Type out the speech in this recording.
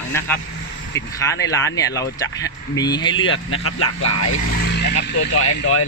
นะครับ สินค้าในร้านเนี่ยเราจะมีให้เลือกนะครับหลากหลายนะครับ ตัวจอ Android.